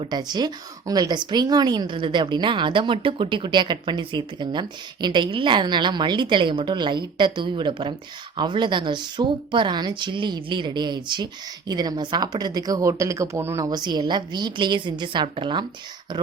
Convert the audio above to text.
விட்டாச்சு. உங்கள்கிட்ட spring onion இருந்தது அப்படின்னா அதை மட்டும் குட்டி குட்டியாக கட் பண்ணி சேர்த்துக்கோங்க. என்கிட்ட இல்லை, அதனால் மல்லித்தழையை மட்டும் லைட்டாக தூவி விட போகிறேன். அவ்வளோதாங்க, சூப்பரான சில்லி இட்லி ரெடி ஆயிடுச்சு. இது நம்ம சாப்பிட்றதுக்கு ஹோட்டலுக்கு போகணுன்னு அவசியம் இல்லை, வீட்டிலையே செஞ்சு சாப்பிட்றலாம்.